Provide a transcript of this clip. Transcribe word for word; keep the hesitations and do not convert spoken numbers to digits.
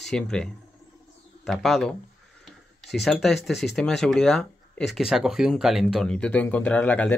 Siempre tapado. Si salta este sistema de seguridad es que se ha cogido un calentón y tú te encontrarás la caldera.